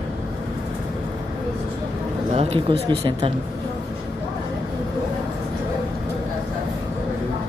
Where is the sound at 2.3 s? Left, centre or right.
Right.